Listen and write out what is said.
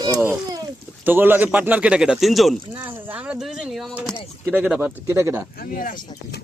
ও, তোগুলো লাগে পার্টনার কেটা কেটা? তিনজন? না, আমরা দুইজনই আমাগুলো গাইছি। কেটা কেটা কেটা কেটা? আমি আর আশিক।